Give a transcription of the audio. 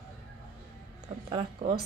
Tantas las cosas.